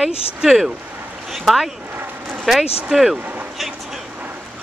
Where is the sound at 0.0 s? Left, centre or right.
Centre.